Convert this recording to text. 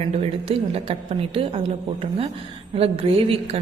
2 எடுத்து நல்லா கட் பண்ணிவிட்டு அதில் போட்டுருங்க. நல்லா கிரேவி.